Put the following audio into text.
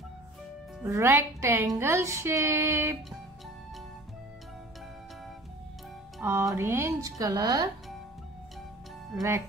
Rectangle shape, orange color.